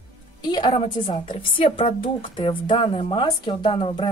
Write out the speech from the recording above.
И ароматизаторы. Все продукты в данной маске от данного бренда.